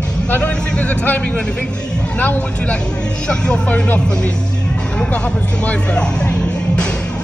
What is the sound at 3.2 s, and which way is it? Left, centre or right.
Speech, centre.